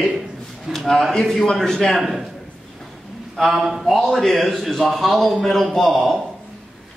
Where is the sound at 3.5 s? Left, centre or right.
Centre.